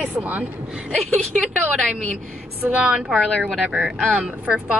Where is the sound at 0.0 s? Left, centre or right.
Right.